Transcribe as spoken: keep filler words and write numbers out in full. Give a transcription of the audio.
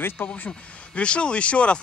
Весь, в общем, решил еще раз.